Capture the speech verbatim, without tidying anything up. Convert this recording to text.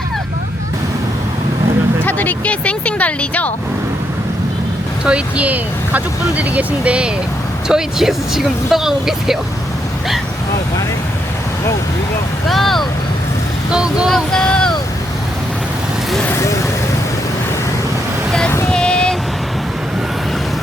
차들이 꽤 쌩쌩 달리죠? 저희 뒤에 가족분들이 계신데 저희 뒤에서 지금 묻어가고 계세요. Go! Go go! Go! 조심.